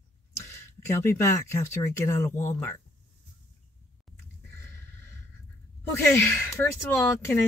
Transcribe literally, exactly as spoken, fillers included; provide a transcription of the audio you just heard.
Okay, I'll be back after I get out of Walmart. Okay, first of all, can I